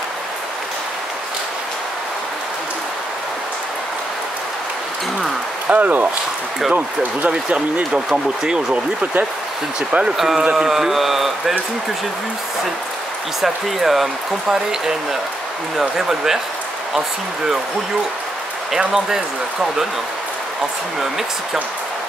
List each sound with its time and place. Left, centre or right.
5.7 s speech: right; by 11.5 s centre
13.4 s speech: centre